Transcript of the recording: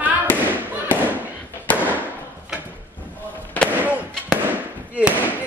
Yeah.